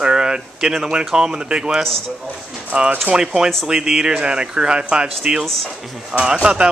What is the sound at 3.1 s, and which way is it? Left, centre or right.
Speech, centre.